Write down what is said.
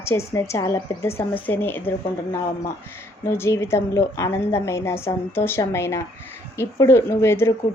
చేసిన చాలా పెద్ద సమస్యని ఎదుర్కొంటున్నావమ్మా. నువ్వు జీవితంలో ఆనందమైన, సంతోషమైన ఇప్పుడు నువ్వు.